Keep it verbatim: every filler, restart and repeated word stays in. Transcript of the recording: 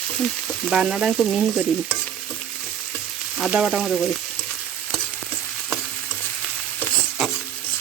বান্নাটা আমি খুব মিহি করিনি, আদা বাটা মতো করেছি।